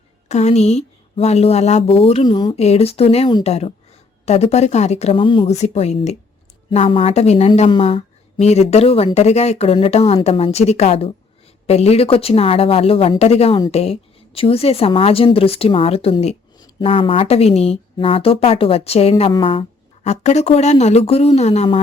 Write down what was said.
కానీ వాళ్ళు అలా బోరును ఏడుస్తూనే ఉంటారు. తదుపరి కార్యక్రమం ముగిసిపోయింది. నా మాట వినండమ్మా, మీరిద్దరూ ఒంటరిగా ఇక్కడుండటం అంత మంచిది కాదు. పెళ్ళిడికొచ్చిన ఆడవాళ్ళు ఒంటరిగా ఉంటే చూసే సమాజం దృష్టి మారుతుంది. నా మాట విని నాతో పాటు వచ్చేయండి అమ్మా. అక్కడ కూడా నలుగురు నా.